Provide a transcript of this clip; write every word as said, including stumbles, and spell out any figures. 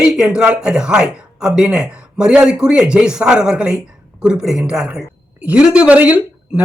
என்றால் அது ஹாய் அப்படின்னு மரியாதைக்குரிய ஜெய் சார் அவர்களை குறிப்பிடுகின்றார்கள். இறுதி வரையில்.